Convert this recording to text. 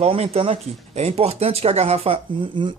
Aumentando aqui. É importante que a garrafa